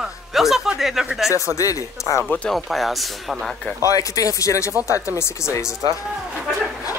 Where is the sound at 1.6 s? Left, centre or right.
Left.